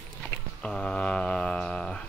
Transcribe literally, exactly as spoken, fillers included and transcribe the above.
Uh...